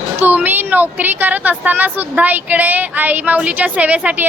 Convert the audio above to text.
तुम्ही नोकरी करत असताना सुद्धा इकडे आई माऊलीच्या सेवेसाठी.